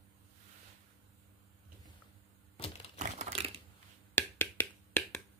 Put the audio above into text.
(no speech)